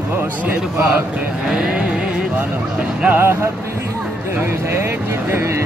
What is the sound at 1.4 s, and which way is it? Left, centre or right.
Music, centre.